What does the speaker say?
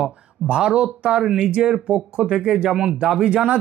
ভারত তার নিজের পক্ষ থেকে যেমন দাবি জানাচ্ছে।